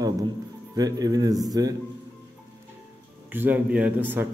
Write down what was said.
alın ve evinizde güzel bir yerde saklayın.